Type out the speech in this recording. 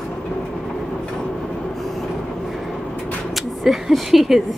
She is